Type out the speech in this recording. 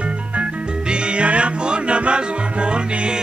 Nia yangu na mazumuni.